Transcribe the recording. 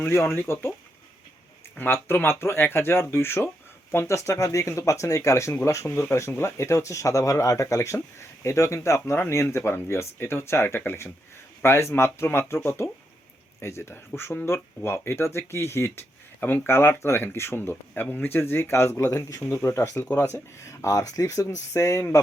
Only only কত? মাত্র মাত্র 1250 টাকা দিয়ে কিন্তু পাচ্ছেন এই কালেকশনগুলো, সুন্দর কালেকশনগুলো। এটা হচ্ছে সাদা ভারের আরেকটা কালেকশন, এটাও কিন্তু আপনারা নিয়ে নিতে পারেন ভিউয়ার্স। এটা হচ্ছে আরেকটা কালেকশন, প্রাইস মাত্র মাত্র কত? এই যেটা খুব সুন্দর, ওয়াও, এটা যে কি হিট, এবং কালারটা দেখেন কি সুন্দর, এবং নিচের যে কাজগুলো দেখেন কি সুন্দর করে টার্সেল করা আছে, আর স্লিভসে কিন্তু সেম।